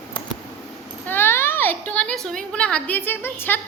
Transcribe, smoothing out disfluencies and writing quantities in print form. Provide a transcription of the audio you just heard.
হ্যাঁ, একটুখানি সুইমিং পুলে হাত দিয়েছি, একদম ছ্যাপ।